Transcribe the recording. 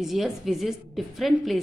Religious visit different places.